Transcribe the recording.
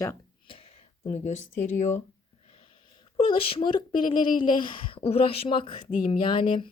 Bunu gösteriyor. Burada şımarık birileriyle uğraşmak diyeyim. Yani.